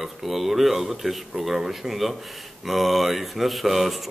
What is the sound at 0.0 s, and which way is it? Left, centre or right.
Speech, centre.